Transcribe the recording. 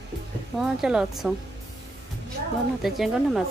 Nó cho lọt xong. Nó tự nhiên có nó mà.